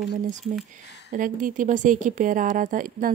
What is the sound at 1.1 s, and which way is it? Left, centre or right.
Speech, right.